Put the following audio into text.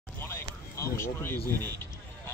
Yeah, welcome to Xenia.